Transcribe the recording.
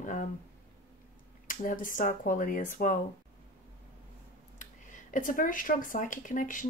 They have the star quality as well. It's a very strong psychic connection.